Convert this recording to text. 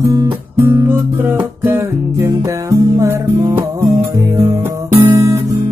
Putra Kanjeng Damar Moyo.